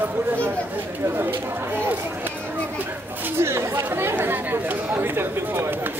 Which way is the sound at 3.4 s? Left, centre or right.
Right.